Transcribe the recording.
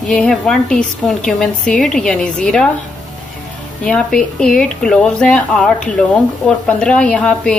ये है 1 teaspoon cumin seed यानी ज़ीरा। यहाँ पे 8 क्लोव्स हैं, 8 लौंग और 15 यहाँ पे।